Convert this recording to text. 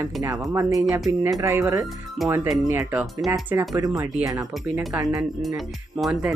പിന്നെ അവൻ വന്നു കഴിഞ്ഞാൽ പിന്നെ ഡ്രൈവർ മോൻ തന്നെയാണ് കേട്ടോ. പിന്നെ അച്ഛനപ്പോൾ ഒരു മടിയാണ്. അപ്പോൾ പിന്നെ കണ്ണൻ മോൻ തന്നെ.